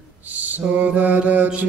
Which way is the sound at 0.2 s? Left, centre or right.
Right.